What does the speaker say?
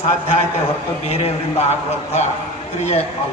ಸಾಧ್ಯ ಐತೆ ಹೊರತು ಬೇರೆಯವರಿಂದ ಆಗುವಂಥ ಕ್ರಿಯೆ ಅಲ್ಲ.